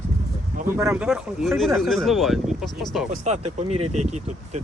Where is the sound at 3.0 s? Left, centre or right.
Right.